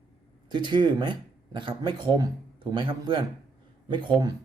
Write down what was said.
ทื่อๆไหมนะครับ ไม่คมถูกไหมครับเพื่อนไม่คม